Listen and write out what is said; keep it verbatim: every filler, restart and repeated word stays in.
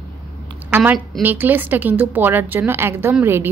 আমার নেকলেসটা কিন্তু পরার জন্য একদম রেডি।